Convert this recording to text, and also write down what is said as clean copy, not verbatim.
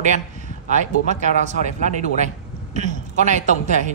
Đen. Đấy, bộ mắt camera sau để flash đầy đủ này. Con này tổng thể hình.